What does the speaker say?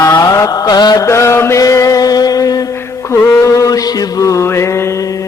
কদমে খুশবুয়ে।